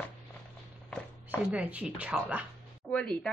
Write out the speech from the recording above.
现在去炒了，锅里。